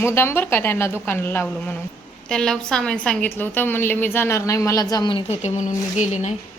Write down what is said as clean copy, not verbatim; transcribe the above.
मुद्दाम बरं का त्यांना दुकानाला लावलं म्हणून. त्यांना सामान सांगितलं होतं, म्हणले मी जाणार नाही, मला जा म्हणत होते म्हणून मी गेले नाही.